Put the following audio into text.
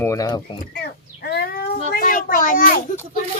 นะครับผม ไปก่อน